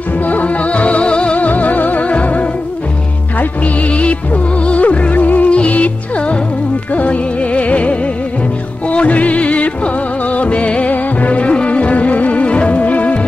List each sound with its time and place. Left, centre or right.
0.3 s music: left
1.4 s music: left